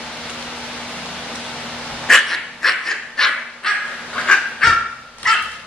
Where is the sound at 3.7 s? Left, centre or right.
Centre.